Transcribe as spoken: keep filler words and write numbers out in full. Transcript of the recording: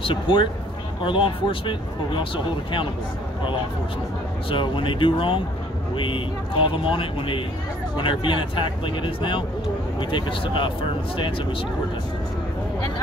Support our law enforcement, but we also hold accountable our law enforcement. So when they do wrong, we call them on it. When they when they're being attacked like it is now, we take a, a firm stance and we support them. And